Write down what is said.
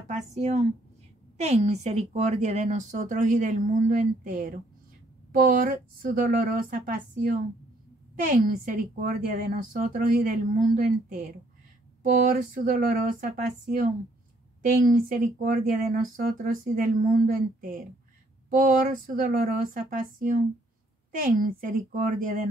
Pasión, ten misericordia de nosotros y del mundo entero. Por su dolorosa pasión, ten misericordia de nosotros y del mundo entero. Por su dolorosa pasión, ten misericordia de nosotros y del mundo entero. Por su dolorosa pasión, ten misericordia de